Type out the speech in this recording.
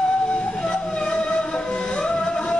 (no speech)